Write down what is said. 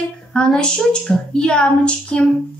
а на щечках ямочки.